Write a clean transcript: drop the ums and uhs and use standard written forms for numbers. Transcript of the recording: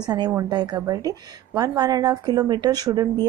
అనేవి ఉంటాయి కాబట్టి 1-1.5 kilometer shouldn't be.